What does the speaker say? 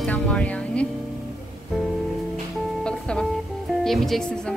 Var yani. Balık da var. Yemeyeceksiniz ama.